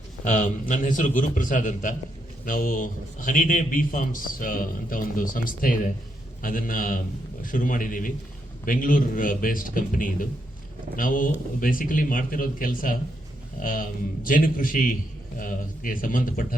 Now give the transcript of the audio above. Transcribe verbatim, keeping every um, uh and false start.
ನನ್ನ ಹೆಸರು ಗುರುಪ್ರಸಾದ್ ಅಂತ. ನಾವು ಹನಿಡೇ ಬಿ ಫಾರ್ಮ್ಸ್ ಅಂತ ಒಂದು ಸಂಸ್ಥೆ ಇದೆ, ಅದನ್ನು ಶುರು ಮಾಡಿದ್ದೀವಿ. ಬೆಂಗಳೂರು ಬೇಸ್ಡ್ ಕಂಪನಿ ಇದು. ನಾವು ಬೇಸಿಕಲಿ ಮಾಡ್ತಿರೋದು ಕೆಲಸ ಜೇನು ಕೃಷಿ ಆ, ಗೆ ಸಂಬಂಧಪಟ್ಟ.